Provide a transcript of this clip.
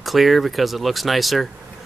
Clear because it looks nicer.